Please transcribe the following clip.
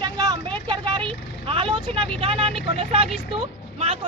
విధంగా అంబేద్కర్ గారి ఆలోచన విధానాన్ని కొనసాగిస్తూ మాకు.